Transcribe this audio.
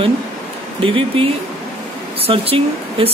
DVP searching is